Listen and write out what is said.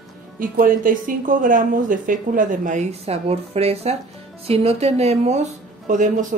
Y 45 gramos de fécula de maíz sabor fresa. Si no tenemos, podemos